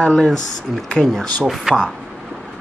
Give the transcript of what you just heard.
Violence in Kenya so far.